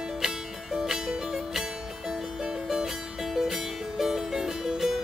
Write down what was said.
(no speech)